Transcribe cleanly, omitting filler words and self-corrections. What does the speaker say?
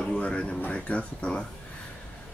Juaranya mereka setelah.